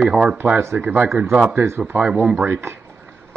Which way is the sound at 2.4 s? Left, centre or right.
Right.